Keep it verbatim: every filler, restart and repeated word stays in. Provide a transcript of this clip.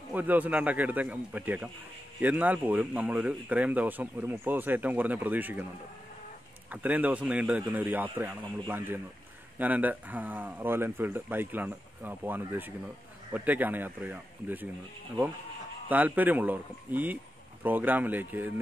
ഒരു ദിവസം രണ്ടൊക്കെ എടുത്തേക്കാൻ പറ്റിയേക്കാം. എന്നാൽ പോലും നമ്മളൊരു ഇത്രയും ദിവസം, ഒരു മുപ്പത് ദിവസം ഏറ്റവും കുറഞ്ഞ പ്രതീക്ഷിക്കുന്നുണ്ട്. അത്രയും ദിവസം നീണ്ടു നിൽക്കുന്ന ഒരു യാത്രയാണ് നമ്മൾ പ്ലാൻ ചെയ്യുന്നത്. ഞാൻ എന്റെ റോയൽ എൻഫീൽഡ് ബൈക്കിലാണ് പോകാൻ ഉദ്ദേശിക്കുന്നത്. ഒറ്റയ്ക്കാണ് യാത്ര ചെയ്യാൻ ഉദ്ദേശിക്കുന്നത്. അപ്പം താല്പര്യമുള്ളവർക്കും ഈ പ്രോഗ്രാമിലേക്ക്.